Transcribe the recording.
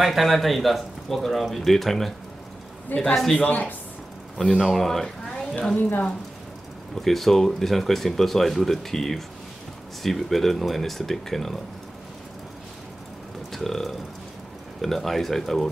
Night time he does walk around a bit. Daytime leh? Daytime sleep ah. Only now lah, right? Yeah. Only now. Okay, so this one's quite simple. So I do the teeth, see whether no anesthetic can or not. But then the eyes, I will.